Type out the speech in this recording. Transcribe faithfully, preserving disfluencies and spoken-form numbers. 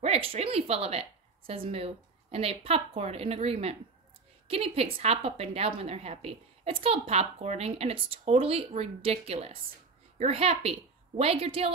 We're extremely full of it, says Moo, and they popcorn in agreement. Guinea pigs hop up and down when they're happy. It's called popcorning, and it's totally ridiculous. You're happy. Wag your tail.